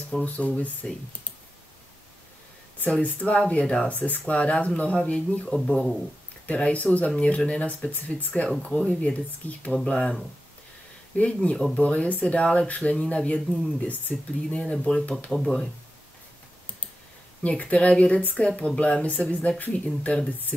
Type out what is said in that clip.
Spolu souvisejí. Celistvá věda se skládá z mnoha vědních oborů, které jsou zaměřeny na specifické okruhy vědeckých problémů. Vědní obory se dále člení na vědní disciplíny neboli podobory. Některé vědecké problémy se vyznačují interdisciplinaritou.